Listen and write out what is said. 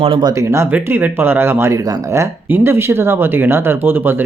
பார்த்தீங்கன்னா வெற்றி வேட்பாளராக மாறியிருக்காங்க. இந்த விஷயத்தை தான் பார்த்தீங்கன்னா தற்போது.